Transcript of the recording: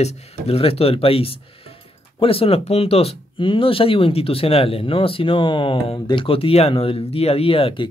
Del resto del país. ¿Cuáles son los puntos, no ya digo institucionales, ¿no?, sino del cotidiano, del día a día que